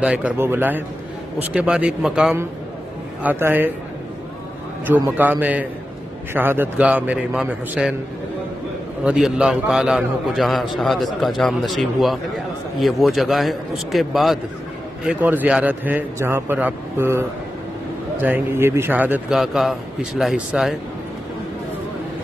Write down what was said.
Karbala है। उसके बाद एक मकाम आता है जो मकाम है शहादत गाह मेरे इमाम हुसैन रदी अल्लाह ताला अन्हु को जहाँ शहादत का जाम नसीब हुआ, ये वो जगह है। उसके बाद एक और ज़ियारत है जहाँ पर आप जाएंगे, ये भी शहादत गाह का पिछला हिस्सा है।